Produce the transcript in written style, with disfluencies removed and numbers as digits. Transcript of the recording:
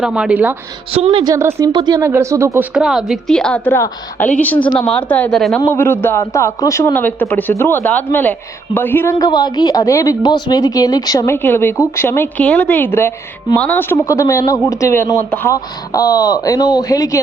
ಮಾಡಿಲ್ಲ. ಸುಮ್ಮನೆ ಜನರ ಸಿಂಪತಿಯನ್ನು ಗಳಿಸೋದಕ್ಕೋಸ್ಕರ ಆ ವ್ಯಕ್ತಿ ಆ ಥರ ಅಲಿಗೇಷನ್ಸ್ ಅನ್ನ ಮಾಡ್ತಾ ಇದ್ದಾರೆ ನಮ್ಮ ವಿರುದ್ಧ ಅಂತ ಆಕ್ರೋಶವನ್ನ ವ್ಯಕ್ತಪಡಿಸಿದ್ರು. ಅದಾದ್ಮೇಲೆ ಬಹಿರಂಗವಾಗಿ ಅದೇ ಬಿಗ್ ಬಾಸ್ ವೇದಿಕೆಯಲ್ಲಿ ಕ್ಷಮೆ ಕೇಳಬೇಕು, ಕ್ಷಮೆ ಕೇಳದೇ ಇದ್ರೆ ಮಾನನಷ್ಟ ಮೊಕದ್ದಮೆಯನ್ನ ಹೂಡ್ತೇವೆ ಅನ್ನುವಂತಹ ಏನೋ ಹೇಳಿಕೆ.